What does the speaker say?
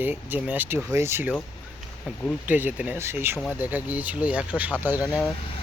যে ম্যাচটি হয়েছিল গ্রুপ যেতে সেই সময় দেখা গিয়েছিল 127 রানে।